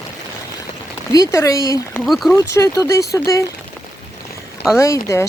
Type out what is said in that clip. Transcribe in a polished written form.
Вітер її викручує туди-сюди, але йде.